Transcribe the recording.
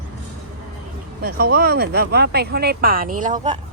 เหมือนเขาก็เหมือนแบบว่าไปเข้าในป่านี้แล้วเขาก็